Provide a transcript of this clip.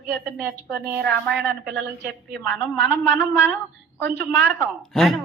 గీతను నేర్చుకొని రామాయణాన్ని పిల్లలకి చెప్పి మనం మనం మనం మనం కొంచెం మారతాం. కానీ.